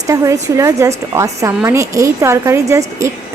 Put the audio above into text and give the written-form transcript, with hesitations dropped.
হয়েছিল just awesome, মানে এই তরকারি জাস্ট একটু।